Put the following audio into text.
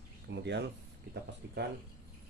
Kemudian kita pastikan.